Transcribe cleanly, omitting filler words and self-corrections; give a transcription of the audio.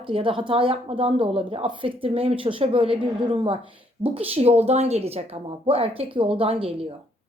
Ya da hata yapmadan da olabilir. Affettirmeye mi çalışıyor? Böyle bir durum var. Bu kişi yoldan gelecek ama. Bu erkek yoldan geliyor.